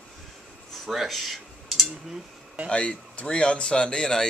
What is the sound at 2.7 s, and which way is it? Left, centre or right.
Speech, left.